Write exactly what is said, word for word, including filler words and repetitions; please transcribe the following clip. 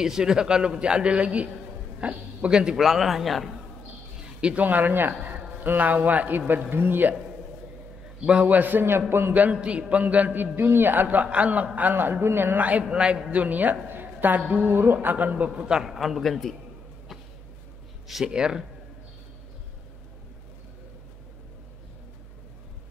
Sudah kalau ada lagi, kan? Berganti pulang hanyar. Itu ngarannya nawaibad dunia. Bahwasanya pengganti-pengganti dunia atau anak-anak dunia, naib-naib dunia, taduru akan berputar, akan berganti. Syair.